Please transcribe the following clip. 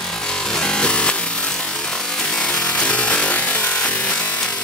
(no speech)